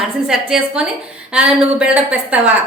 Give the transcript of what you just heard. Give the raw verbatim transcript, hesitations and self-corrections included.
మనిషిని సెట్ చేసుకొని ఆ, నువ్వు బిల్డప్ ఇస్తావా?